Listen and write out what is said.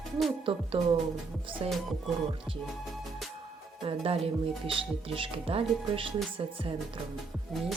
Ну, тобто все як у курорті. Далі ми пішли трішки далі, пройшлися центром міста.